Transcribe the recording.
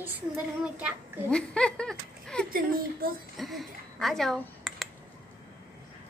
सुंदर हूँ मैं, क्या करूँ? इतनी आ जाओ।